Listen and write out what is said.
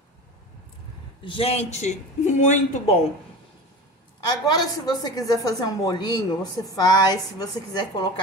Gente, muito bom. Agora, se você quiser fazer um molhinho, você faz. Se você quiser colocar